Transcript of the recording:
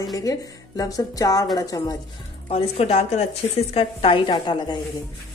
लेंगे लमसम 4 बड़ा चम्मच और इसको डालकर अच्छे से इसका टाइट आटा लगाएंगे।